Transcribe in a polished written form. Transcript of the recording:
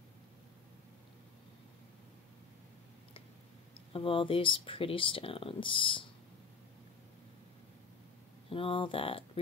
Of all these pretty stones and all that.